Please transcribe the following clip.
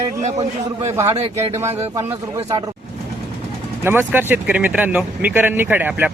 कॅरेटनं 25 रुपये भाडं आहे, कॅरेट मागं 50 रुपये, 60 रुपये. नमस्कार शेतकरी मित्रांनो, मी करण निखाडे आपल्या.